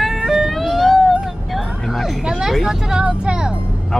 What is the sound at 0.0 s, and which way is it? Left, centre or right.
Vehicle, centre.